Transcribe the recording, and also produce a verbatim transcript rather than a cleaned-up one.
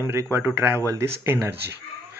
Required to travel this energy.